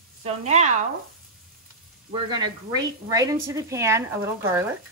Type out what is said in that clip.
So now we're going to grate right into the pan a little garlic.